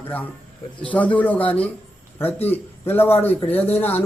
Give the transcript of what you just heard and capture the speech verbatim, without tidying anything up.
గ్రామం చదువులో కానీ ప్రతి పిల్లవాడు ఇక్కడ ఏదైనా.